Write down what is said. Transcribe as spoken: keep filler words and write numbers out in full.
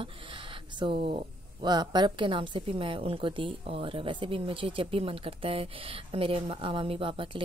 सो परब के नाम से भी मैं उनको दी। और वैसे भी मुझे जब भी मन करता है मेरे मम्मी पापा के लिए।